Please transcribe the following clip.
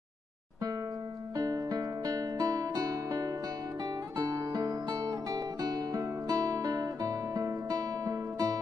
(no speech)